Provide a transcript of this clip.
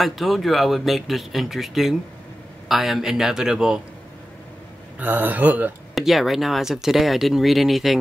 I told you I would make this interesting. I am inevitable. But yeah, right now, as of today, I didn't read anything.